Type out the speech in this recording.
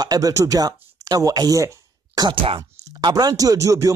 Ɛbɛto dwa ɛwɔ ɛyɛ Qatar. Aberante odi obiom.